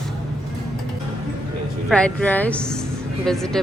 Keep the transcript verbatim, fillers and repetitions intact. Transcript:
Fried rice, vegetable.